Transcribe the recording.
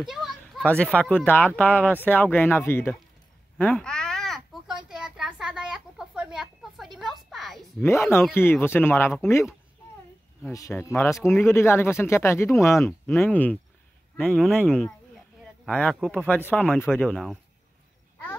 Fazer faculdade pra ser alguém na vida. Hã? Ah, porque eu entrei atrasada, aí a culpa foi minha, a culpa foi de meus pais. Meu não, que você não morava comigo? Gente, morasse comigo, eu digo que você não tinha perdido um ano. Nenhum. Nenhum, nenhum. Aí a culpa foi de sua mãe, não foi de eu não.